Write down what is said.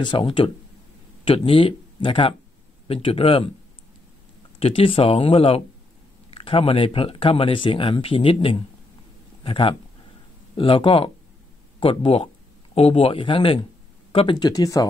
2 จุด จุดนี้นะครับ เป็นจุดเริ่ม จุดที่ 2 เมื่อเราเข้ามาในเสียง RMP นิดหนึ่งนะครับ เราก็กดบวก O บวกอีกครั้งหนึ่ง ก็เป็นจุดที่